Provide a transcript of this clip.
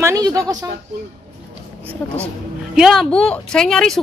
Mani juga kosong. 100. Ya, Bu, saya nyari.